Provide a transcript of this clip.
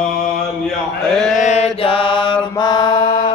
يا حيدر ما.